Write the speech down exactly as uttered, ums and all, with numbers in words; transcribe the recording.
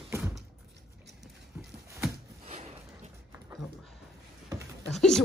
Oh, that was